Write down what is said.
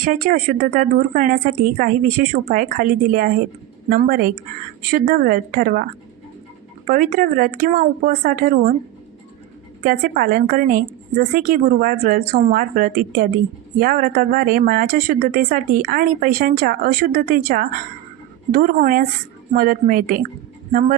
पैशाची अशुद्धता दूर करण्यासाठी काही विशेष उपाय खाली दिले आहेत. नंबर 1, शुद्ध व्रत ठरवा. पवित्र व्रत किंवा उपवास ठरवून त्याचे पालन करणे, जसे की गुरुवार व्रत, सोमवार व्रत इत्यादी. या व्रताद्वारे मनाच्या शुद्धतेसाठी आणि पैशांच्या अशुद्धतेच्या दूर होण्यास मदत मिळते. नंबर